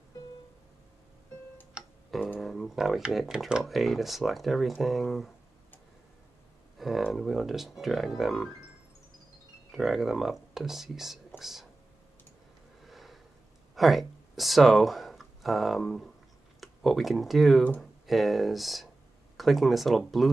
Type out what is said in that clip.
And now we can hit Control A to select everything. And we'll just drag them up to C6. All right, so what we can do is clicking this little blue